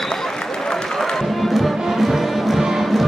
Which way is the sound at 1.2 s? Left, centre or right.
Centre.